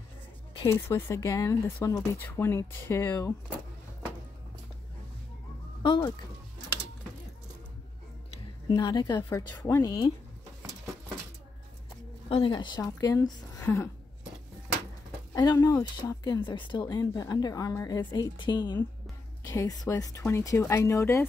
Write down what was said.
K-Swiss again. This one will be 22. Oh, look. Nautica for 20. Oh, they got Shopkins. I don't know if Shopkins are still in, but Under Armour is 18. K-Swiss 22. I noticed